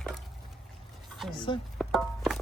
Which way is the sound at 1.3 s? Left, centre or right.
Centre.